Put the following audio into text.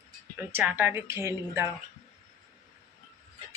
ওই চাটা আগে খেয়ে নিই, দাঁড়াও।